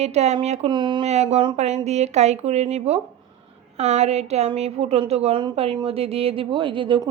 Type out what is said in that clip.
এটা আমি এখন গরম পানি দিয়ে কাই করে নিব। আর এটা আমি ফুটন্ত গরম পানির মধ্যে দিয়ে দিব। এই যে দেখুন।